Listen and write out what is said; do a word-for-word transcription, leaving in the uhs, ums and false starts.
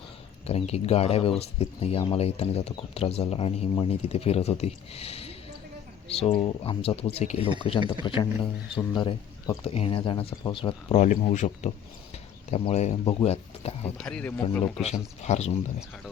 कारण की गाड्या व्यवस्थित नाही. आम्हाला येताना जाता खूप त्रास झाला आणि ही मणी तिथे फिरत होती. सो आमचा तोच एक लोकेशन तर प्रचंड सुंदर आहे, फक्त येण्या जाण्याचा पावसाळ्यात प्रॉब्लेम होऊ शकतो, त्यामुळे बघूयात काय होतं, पण लोकेशन फार सुंदर आहे.